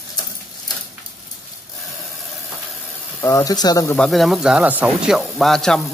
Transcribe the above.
Chiếc xe đang được bán bên em mức giá là 6 triệu 300.